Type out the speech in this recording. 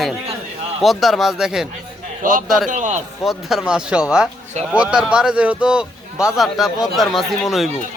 পদ্মার মাছ দেখেন, পদ্মার মাছ সব। হ্যাঁ, পদ্মার পারে যেহেতু বাজারটা পদ্মার মাছই মনে হইব।